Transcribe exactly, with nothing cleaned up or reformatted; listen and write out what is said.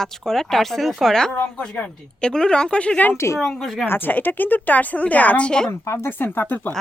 কাজ করা, টার্সেল করা। রংকশ গ্যারান্টি। এগুলো রং কষের গ্যারান্টি। রংকশ গ্যারান্টি। আচ্ছা, এটা কিন্তু টার্সেল দেওয়া আছে। পাট দেখছেন, তাঁতের পাট।